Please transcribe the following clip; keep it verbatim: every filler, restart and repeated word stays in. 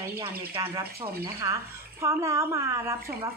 รณญาณในการรับชมนะคะ พร้อมแล้วมารับชมรับ